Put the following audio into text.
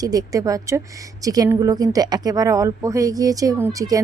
দেখতে পাচ্ছ চিকেনগুলো কিন্তু একেবারে অল্প হয়ে গিয়েছে এবং চিকেন।